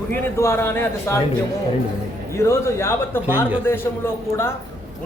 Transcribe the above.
గృహిణి ద్వారానే అది సాధ్యము. ఈరోజు యావత్ భారతదేశంలో కూడా.